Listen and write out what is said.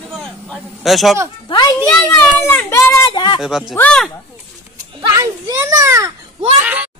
এই সব এই বাদ দে। ভাঙছে না।